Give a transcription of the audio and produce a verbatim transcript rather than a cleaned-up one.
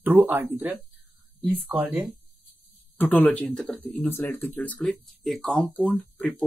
True ಆಗಿದ್ರೆ is called A ಟುಟೋಲಜಿ ಅಂತ ಕರಿತೀವಿ. ಇನ್ನೊಂದ್ಸಲ ಹೇಳ್ತೀನಿ ಕೇಳಿಸ್ಕೊಳ್ಳಿ. A compound.